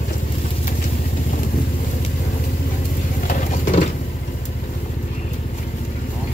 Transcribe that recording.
(no speech)